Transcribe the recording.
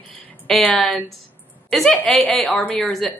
And is it AA Army or is it